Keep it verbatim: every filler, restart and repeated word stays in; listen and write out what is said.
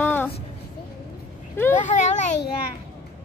佢好有嚟㗎。